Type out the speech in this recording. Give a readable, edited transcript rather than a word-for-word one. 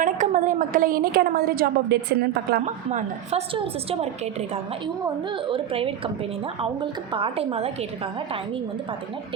வணக்கம் மதுரை மக்களை, இன்றைக்கான மதுரை ஜாப் அப்டேட்ஸ் என்னென்னு பார்க்கலாமா? வாங்க. ஃபஸ்ட்டு ஒரு சிஸ்டம் ஒர்க் கேட்டிருக்காங்க. இவங்க வந்து ஒரு ப்ரைவேட் கம்பெனி தான். அவங்களுக்கு பார்ட் டைமாக தான் கேட்டிருக்காங்க. டைமிங் வந்து பார்த்திங்கன்னா